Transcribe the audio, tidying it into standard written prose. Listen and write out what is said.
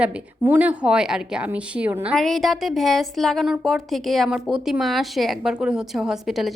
যাবে মনে হয় আর কি, আমি শিওর না। আর এই দাঁতে ভ্যাস লাগানোর পর থেকে আমার প্রতি মাসে একবার করে হচ্ছে হসপিটালে।